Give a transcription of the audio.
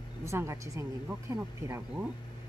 우산같이 생긴 거 캐노피라고.